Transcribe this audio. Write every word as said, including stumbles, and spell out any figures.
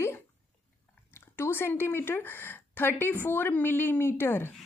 Two centimeter, thirty-four millimeter.